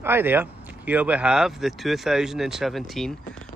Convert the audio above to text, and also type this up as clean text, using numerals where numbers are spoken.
Hi there, here we have the 2017